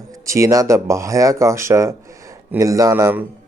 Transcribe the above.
ಚೀನಾದ ಬಾಹ್ಯಾಕಾಶ ನಿಲ್ದಾಣ.